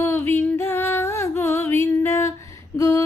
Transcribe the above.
Govinda Govinda.